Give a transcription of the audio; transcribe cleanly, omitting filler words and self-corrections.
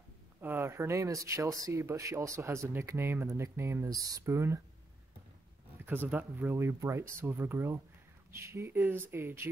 Her name is Chelsea, but she also has a nickname, and the nickname is Spoon because of that really bright silver grill. She is a G.